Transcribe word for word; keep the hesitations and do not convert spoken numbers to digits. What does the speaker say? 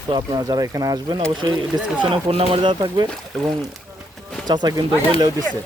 তো আপনারা যারা এখানে আসবেন অবশ্যই ডিসক্রিপশনে ফোন নাম্বার দেওয়া থাকবে এবং চাচা কিন্তু বলেও দিচ্ছে।